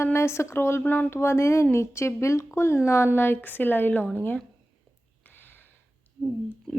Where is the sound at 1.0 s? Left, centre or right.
Left.